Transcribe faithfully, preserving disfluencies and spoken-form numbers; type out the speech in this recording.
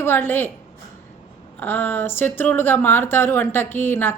వాళ్ళే శత్రువులుగా మారుతారు అంటాకి నా.